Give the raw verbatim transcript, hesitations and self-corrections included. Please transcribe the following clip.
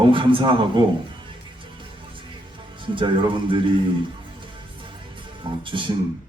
너무 감사하고 진짜 여러분들이 어, 주신.